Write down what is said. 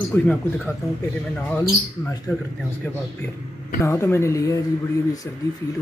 कुछ मैं आपको दिखाता हूँ। पहले मैं नहा लूँ, नाश्ता करते हैं, उसके बाद फिर नहा तो मैंने लिया है जी। बड़ी अभी सर्दी फील।